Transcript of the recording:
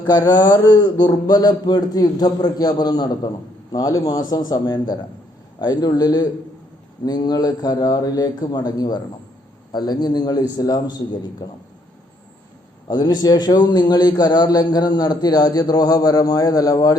കരാറ് ദുർബലപ്പെടുത്തി യുദ്ധപ്രഖ്യാപനം നടത്തണം. 4 മാസം സമയം തരാം, അതിന്റെ ഉള്ളിൽ നിങ്ങൾ കരാറിലേക്ക് മടങ്ങി വരണം, അല്ലെങ്കിൽ നിങ്ങൾ ഇസ്ലാം സ്വീകരിക്കണം. അതിനുശേഷവും നിങ്ങൾ ഈ കരാർ ലംഘനം നടത്തി രാജ്യദ്രോഹപരമായ നിലപാട്.